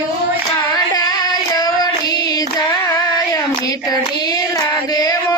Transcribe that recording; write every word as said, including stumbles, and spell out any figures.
આડાયવડી જાય, મીઠડી લાગે.